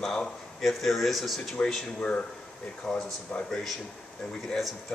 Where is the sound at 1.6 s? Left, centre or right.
Centre.